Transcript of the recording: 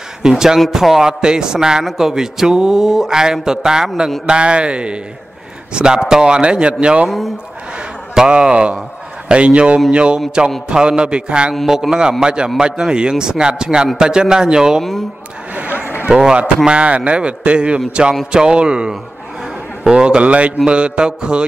អញ្ចឹងធម៌ទេសនាហ្នឹងក៏វាជូរអែមទៅតាមនឹងដែរ។ ស្ដាប់តនេះញាតិញោម បើហើយញោមចុងភៅនៅពីខាងមុខហ្នឹង អាម៉េចអាម៉េចហ្នឹងរៀងស្ងាត់ឆ្ងាត់បន្តិចណាញោម ព្រោះអាត្មានេះវាទេសវាមិនចង់ចូល ព្រោះកលេចមើលទៅឃើញ។